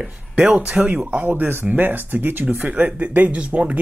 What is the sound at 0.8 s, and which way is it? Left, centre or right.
Speech, right.